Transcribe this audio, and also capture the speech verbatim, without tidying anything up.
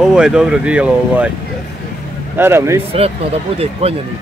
Ovo je dobro djelo, ovaj. Naravno, i sretno da bude konjanik.